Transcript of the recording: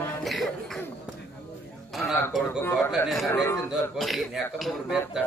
నా కొడుకు గొడ్లని నా నెత్తిన దోరిపోయి నీ అక్క మొగుడు మేస్తాడు.